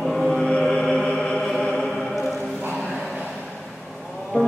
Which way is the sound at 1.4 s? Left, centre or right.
Centre.